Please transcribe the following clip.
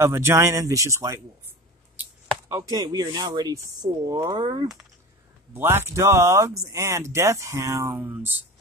Of a giant and vicious white wolf. Okay, we are now ready for Black Dogs and Deathhounds.